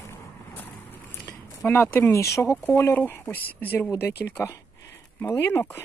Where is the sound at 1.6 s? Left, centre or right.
Left.